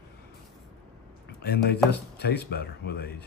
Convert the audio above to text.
And they just taste better with age.